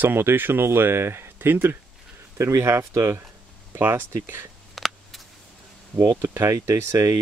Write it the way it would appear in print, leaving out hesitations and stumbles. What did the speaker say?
Some additional tinder. Then we have the plastic watertight, they say.